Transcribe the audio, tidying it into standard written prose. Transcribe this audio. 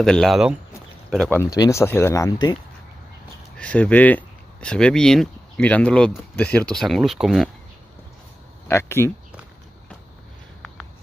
Del lado, pero cuando tú vienes hacia adelante se ve bien mirándolo de ciertos ángulos, como aquí.